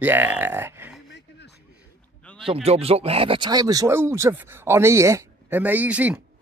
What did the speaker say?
Yeah. Some dubs up there, but there's loads of on here. Amazing.